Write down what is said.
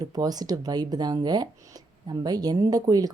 Positive vibe தாங்க. நம்ம எந்த கோயிலுக்கு.